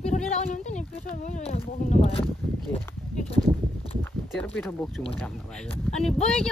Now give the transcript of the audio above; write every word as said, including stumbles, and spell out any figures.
पिठो लिएर आउनु हुन्थ्यो नि, पिठो बोक्नु भएर। के? पिठो। तेरो पिठो बोक्छु म, काम नभए। अनि बोकेको।